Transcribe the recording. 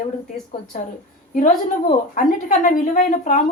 దేవుడికి తీసుకొచ్చారు. ఈరోజు నువ్వు అన్నిటికన్నా విలువైన.